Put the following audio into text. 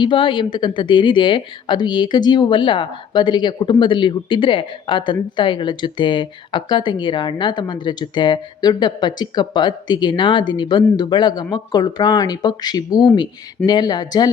ಜೀವ ಎಂಬತಕ್ಕಂಥದ್ದೇನಿದೆ ಅದು ಏಕಜೀವವಲ್ಲ. ಬದಲಿಗೆ ಕುಟುಂಬದಲ್ಲಿ ಹುಟ್ಟಿದರೆ ಆ ತಂದೆ ತಾಯಿಗಳ ಜೊತೆ, ಅಕ್ಕ ತಂಗಿಯರ, ಅಣ್ಣ ತಮ್ಮಂದಿರ ಜೊತೆ, ದೊಡ್ಡಪ್ಪ ಚಿಕ್ಕಪ್ಪ, ಅತ್ತಿಗೆ ನಾದಿನಿ, ಬಂಧು ಬಳಗ, ಮಕ್ಕಳು, ಪ್ರಾಣಿ ಪಕ್ಷಿ, ಭೂಮಿ, ನೆಲ ಜಲ.